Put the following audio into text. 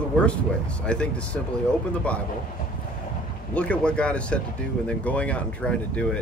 The worst ways, I think, to simply open the Bible, look at what God has said to do, and then going out and trying to do it.